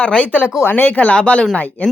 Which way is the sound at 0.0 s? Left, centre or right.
Left.